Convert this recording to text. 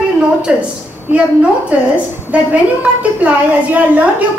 You noticed? You have noticed that when you multiply, as you have learned your